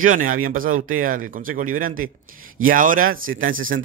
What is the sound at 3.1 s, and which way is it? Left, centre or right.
Speech, right.